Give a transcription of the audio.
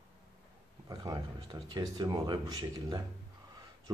Bakın arkadaşlar, kestirme olayı bu şekilde.